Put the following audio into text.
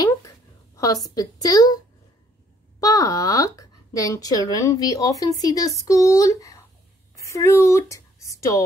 Hospital, park. Then children, we often see the school, fruit stall.